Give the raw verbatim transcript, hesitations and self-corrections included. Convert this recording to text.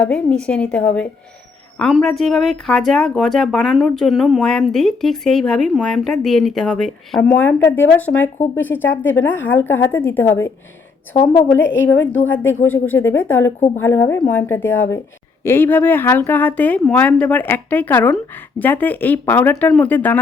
মিশিয়ে নিতে হবে। আমরা যেভাবে খাজা গজা বানানোর জন্য ময়াম দিই, ঠিক সেইভাবেই ময়ামটা দিয়ে নিতে হবে। আর ময়ামটা দেওয়ার সময় খুব বেশি চাপ দেবে না, হালকা হাতে দিতে হবে। সম্ভব হলে এইভাবে দু হাত দিয়ে ঘষে ঘষে দেবে, তাহলে খুব ভালোভাবে ময়ামটা দেওয়া হবে। এইভাবে হালকা হাতে ময়াম দেওয়ার একটাই কারণ, যাতে এই পাউডারটার মধ্যে দানা।